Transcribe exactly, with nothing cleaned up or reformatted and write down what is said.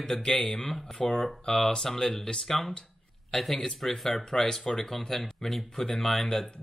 The game for uh, some little discount. I think it's pretty fair price for the content when you put in mind that.